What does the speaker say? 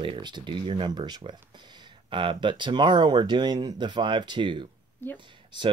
To do your numbers with. But tomorrow we're doing the 5-2. Yep. So.